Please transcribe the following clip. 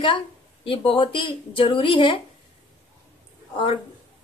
का ये बहुत ही जरूरी है। और।